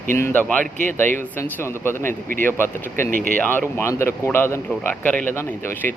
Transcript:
இந்த வாழ்க்கையை தயவு செஞ்சு வந்து பார்த்தீங்கன்னா இந்த வீடியோ பார்த்துட்டு இருக்க நீங்கள் யாரும் வாழ்ந்துடக்கூடாதுன்ற ஒரு அக்கறையில் தான் நான் இந்த விஷயத்தை.